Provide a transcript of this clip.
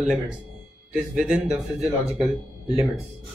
Limits. It is within the physiological limits.